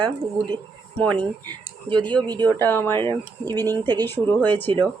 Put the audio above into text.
Good morning. যদিও ভিডিওটা আমার ইভিনিং থেকেই শুরু হয়েছিল।